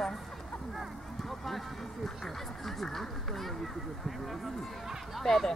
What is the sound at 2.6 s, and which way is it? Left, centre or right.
Speech, centre.